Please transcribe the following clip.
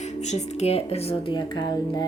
Wszystkie zodiakalne.